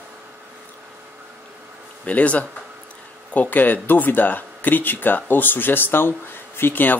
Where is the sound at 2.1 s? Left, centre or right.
Left.